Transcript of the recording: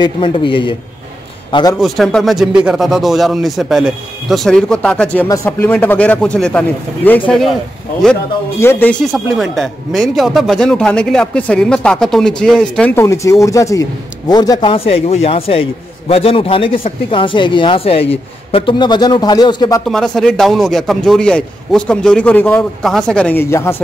Statement भी यही है। अगर उस टाइम पर मैं जिम भी करता था 2019 से पहले, तो शरीर को ताकत चाहिए, मैं सप्लीमेंट वगैरह कुछ लेता नहीं। ये एक ये देसी सप्लीमेंट है। मेन क्या होता है, वजन उठाने के लिए आपके शरीर में ताकत होनी चाहिए, स्ट्रेंथ होनी चाहिए, ऊर्जा चाहिए। वो ऊर्जा कहाँ से आएगी? वो यहाँ से आएगी। वजन उठाने की शक्ति कहाँ से आएगी? यहाँ से आएगी। फिर तुमने वजन उठा लिया, उसके बाद तुम्हारा शरीर डाउन हो गया, कमजोरी आई, उस कमजोरी को रिकवर कहाँ से करेंगे? यहाँ से।